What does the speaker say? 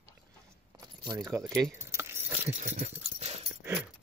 When he's got the key.